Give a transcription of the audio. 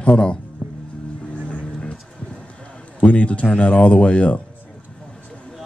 Hold on. We need to turn that all the way up.